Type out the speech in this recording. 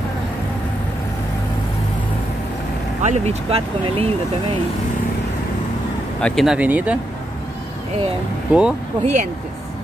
Olha o 24 como é lindo também. Aqui na avenida? É. Corrientes.